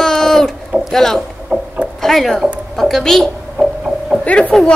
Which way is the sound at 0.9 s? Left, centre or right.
Centre.